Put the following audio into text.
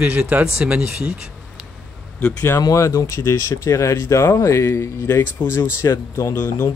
Végétal, c'est magnifique. Depuis un mois, donc, il est chez Pierre et Alida et il a exposé aussi dans de nombreux.